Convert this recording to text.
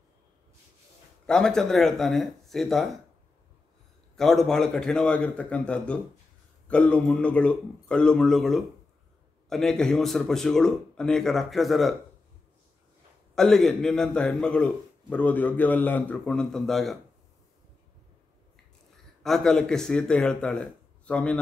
ರಾಮಚಂದ್ರ ಹೇಳ್ತಾನೆ, ಸೀತಾ, ಕಾಡು ಬಹಳ ಕಠಿಣವಾಗಿರ್ತಕ್ಕಂಥದ್ದು, ಕಲ್ಲು ಮುಳ್ಳುಗಳು, ಅನೇಕ ಹಿಂಸ್ರ ಪಶುಗಳು, ಅನೇಕ ರಾಕ್ಷಸರ, ಅಲ್ಲಿಗೆ ನಿನ್ನಂಥ ಹೆಣ್ಮಗಳು ಬರುವುದು ಯೋಗ್ಯವಲ್ಲ ಅಂತ ತಿಳ್ಕೊಂಡಂತಂದಾಗ ಆ ಕಾಲಕ್ಕೆ ಸೀತೆ ಹೇಳ್ತಾಳೆ, ಸ್ವಾಮಿ,